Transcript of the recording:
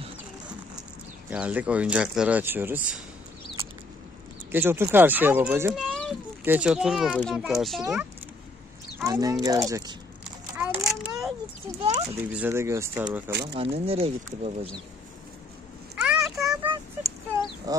Geldik, oyuncakları açıyoruz. Geç otur karşıya babacığım. Geç otur babacığım karşıda. Annen gelecek. Annem nereye gitti de? Hadi bize de göster bakalım. Annen nereye gitti babacığım? Aa, torba çıktı.